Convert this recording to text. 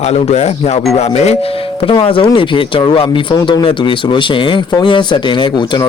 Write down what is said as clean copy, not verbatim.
အားလုံးအတွက်မျှဝေပေးပါမယ်ပထမဆုံးအနေဖြင့်ကျွန်တော်တို့ကMi ဖုန်းသုံးတဲ့သူတွေဆိုလို့ရှိရင်ဖုန်းရဲ့ setting တွေကိုကျွန်တော်